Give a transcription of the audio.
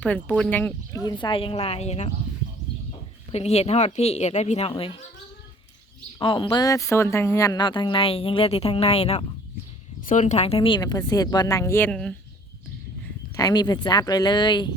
เพิ่นปูนยังหินทรายยังลายอยู่เนาะ เพิ่นเฮ็ดฮอดพี่ได้พี่น้องเอ้ย อ้อมเบิดโซนทางเฮือนเนาะทางในยังเหลือที่ทางในเนาะ โซนข้างทางนี้น่ะเพิ่นสิเฮ็ดบ่อนนั่งเย็น ทางนี้เพิ่นจะอัดไว้เลย